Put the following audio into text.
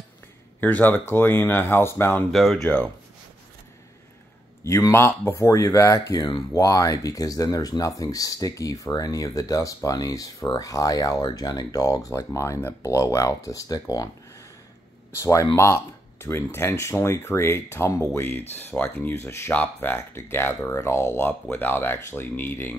Here's how to clean a housebound dojo. You mop before you vacuum. Why? Because then there's nothing sticky for any of the dust bunnies for high allergenic dogs like mine that blow out to stick on. So I mop to intentionally create tumbleweeds so I can use a shop vac to gather it all up without actually needing